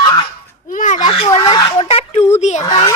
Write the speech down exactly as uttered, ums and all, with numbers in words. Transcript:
উমা দেখো, ওটা- ওটা টু দিয়ে, তাই না?